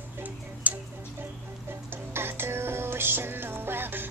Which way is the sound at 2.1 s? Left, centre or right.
Right.